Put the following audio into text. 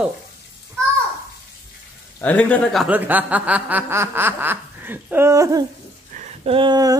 Đứng đó nó cào nó cả.